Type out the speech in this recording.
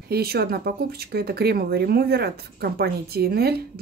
И еще одна покупочка, это кремовый ремувер от компании TNL.